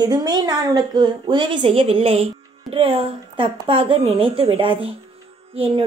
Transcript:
எதுவுமே நான் உனக்கு உதவி செய்யவில்லை என்று தப்பாக நினைத்து விடாதே. என்னுடைய